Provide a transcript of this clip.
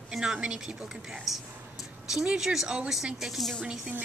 and not many people can pass. Teenagers always think they can do anything.